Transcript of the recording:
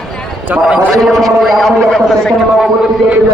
10 నిమిషముల 51 సెకండ్లో పూర్తి చేయడం.